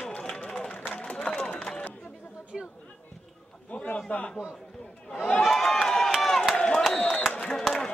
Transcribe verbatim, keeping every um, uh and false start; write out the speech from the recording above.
By zatočil? A teraz dáme gól.